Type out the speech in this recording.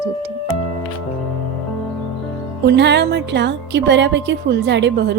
होती. उन्हाळा म्हटला की बऱ्यापैकी फुलझाडे बहरू.